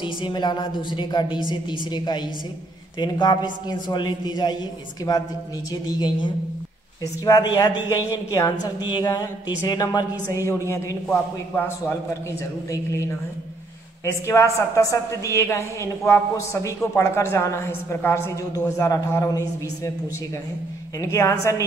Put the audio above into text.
सी से मिलाना, दूसरे का डी से, तीसरे का ई से। तो इनका आप स्क्रीनशॉट लेते जाइए। इसके बाद नीचे दी गई हैं, इसके बाद यह दी गई हैं, इनके आंसर दिए गए हैं। तीसरे नंबर की सही जोड़ी है, तो इनको आपको एक बार सॉल्व करके जरूर देख लेना है। इसके बाद सत्य सत्य दिए गए हैं, इनको आपको सभी को पढ़कर जाना है इस प्रकार से, जो 2018, 19, 20 में पूछे गए हैं। इनके आंसर।